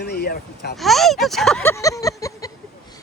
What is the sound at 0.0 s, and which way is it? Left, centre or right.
Speech, left.